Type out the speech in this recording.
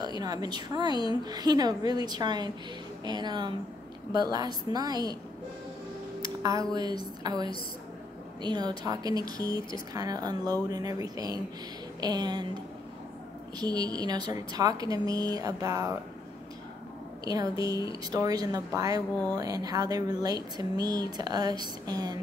You know, I've been trying, you know, really trying. And but last night I was, you know, talking to Keith, just kind of unloading everything. And he, you know, started talking to me about, you know, the stories in the Bible and how they relate to me, to us, and